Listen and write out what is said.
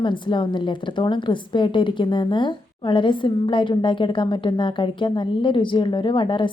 മനസ്സിലാവുന്നില്ല എത്രത്തോളം ക്രിസ്പി ആയിട്ട് ഇരിക്കുന്നതെന്ന്. വളരെ സിമ്പിളായിട്ട് ഉണ്ടാക്കിയെടുക്കാൻ പറ്റുന്ന, കഴിക്കാൻ നല്ല രുചിയുള്ളൊരു വട.